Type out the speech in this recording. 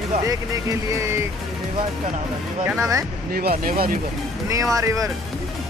देखने के लिए। नेवा इसका नाम है। क्या नाम है? नेवा, नेवा रिवर। नेवा रिवर।